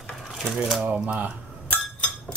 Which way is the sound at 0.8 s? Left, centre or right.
Right.